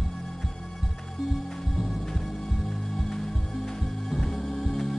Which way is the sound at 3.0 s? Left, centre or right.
Centre.